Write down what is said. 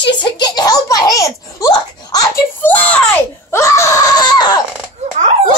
She's getting held by hands. Look, I can fly! Ah!